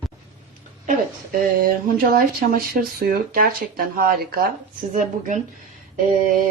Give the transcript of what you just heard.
Evet, Hunca Life çamaşır suyu gerçekten harika. Size bugün